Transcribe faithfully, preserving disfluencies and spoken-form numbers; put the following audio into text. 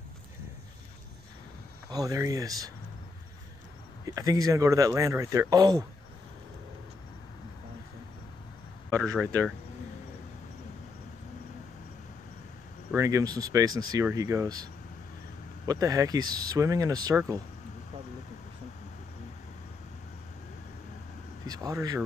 Oh, there he is. I think he's gonna go to that land right there. Oh! You found something. Otter's right there. We're gonna give him some space and see where he goes. What the heck? He's swimming in a circle. He's probably looking for something to eat. These otters are